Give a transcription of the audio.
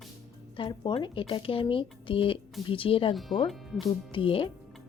তারপর এটাকে আমি দিয়ে ভিজিয়ে রাখবো দুধ দিয়ে।